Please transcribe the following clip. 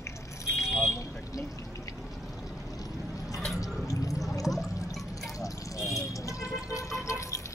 आलू चटनी।